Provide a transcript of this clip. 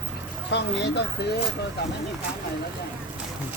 ช่องนี้ต้องซื้อโทรศัพท์ให้แม่ค้าใหม่แล้วเนี่ย